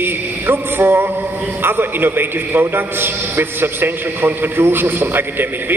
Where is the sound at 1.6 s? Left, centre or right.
Right.